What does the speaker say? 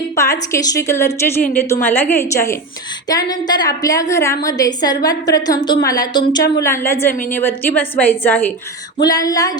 5 केशरी कलरचे झेंडे तुम्हाला घ्यायचे आहे. त्यानंतर आपल्या घरामध्ये सर्वात प्रथम तुम्हाला तुमच्या मुलांना जमिनीवरती बसवायचं आहे. मुलांना.